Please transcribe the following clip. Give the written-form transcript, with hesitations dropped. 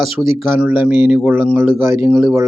ആസ്വദിക്കാനുള്ള മീൻ കുളങ്ങൾ കാര്യങ്ങൾ.